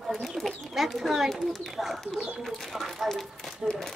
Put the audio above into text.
Bếp thôi.